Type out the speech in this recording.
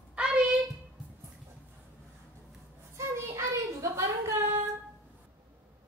아리! 산이, 아리, 누가 빠른가?